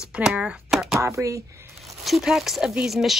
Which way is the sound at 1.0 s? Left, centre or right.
Right.